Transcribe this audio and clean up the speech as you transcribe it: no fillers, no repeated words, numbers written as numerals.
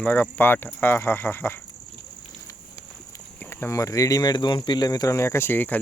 बघा पाठ, आ हा हा हा, एक नंबर. रेडीमेड दोन पिल्ले मित्रांनो एका शेळीखाली.